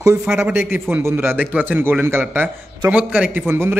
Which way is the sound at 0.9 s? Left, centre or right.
Right.